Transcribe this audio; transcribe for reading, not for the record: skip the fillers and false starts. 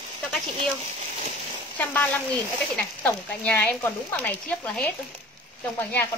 Cho các chị yêu. 135.000 các chị này, tổng cả nhà em còn đúng bằng này chiếc là hết rồi. Tổng bằng nhà còn.